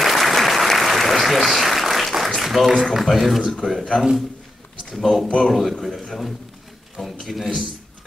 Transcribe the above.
Gracias, estimados compañeros de Coyoacán, estimado pueblo de Coyoacán, con quienes